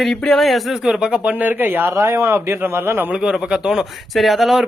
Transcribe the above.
சரி, இப்படியெல்லாம் எஸ்எஸ்க்கு ஒரு பக்கம் பண்ணு இருக்க யாராயம் அப்படின்ற மாதிரி தான் நம்மளுக்கு ஒரு பக்கம் தோணும். சரி, அதெல்லாம் ஒரு